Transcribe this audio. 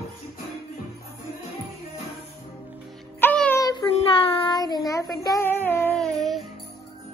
Every night and every day.